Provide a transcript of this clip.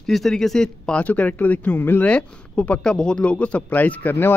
जिस तरीके से पांचों कैरेक्टर देखने को मिल रहे हैं वो पक्का बहुत लोगों को सरप्राइज करने वाले।